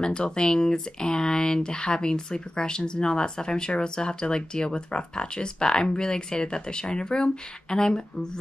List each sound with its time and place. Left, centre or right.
0.0 s speech: left